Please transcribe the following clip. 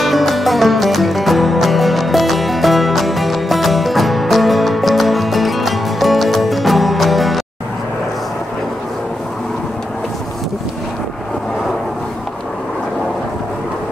(no speech)